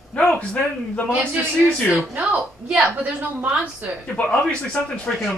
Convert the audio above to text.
No, because then the monster sees you. No, yeah, but there's no monster. Yeah, but obviously something's freaking them